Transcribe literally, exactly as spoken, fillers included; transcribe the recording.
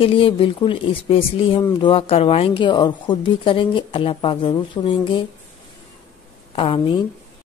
के लिए बिल्कुल स्पेशली हम दुआ करवाएंगे और ख़ुद भी करेंगे। अल्लाह पाक ज़रूर सुनेंगे, आमीन।